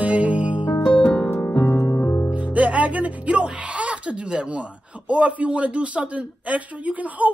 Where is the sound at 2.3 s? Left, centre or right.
Right.